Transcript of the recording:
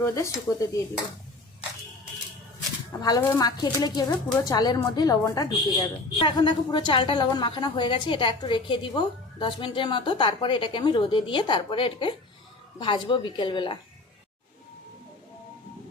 রোদে শুকোতে দিয়ে দিব। ভালোভাবে মাখিয়ে দিলে কী হবে, পুরো চালের মধ্যে লবণটা ঢুকে যাবে। এখন দেখো পুরো চালটা লবণ মাখানো হয়ে গেছে। এটা একটু রেখে দিব 10 মিনিটের মতো। তারপরে এটাকে আমি রোদে দিয়ে তারপরে এটাকে ভাজবো বিকেলবেলা।